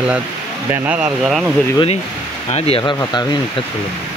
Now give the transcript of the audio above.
Benar ar gorá no foribó ni? Añí diya far hotá hoiyum ekká tulo.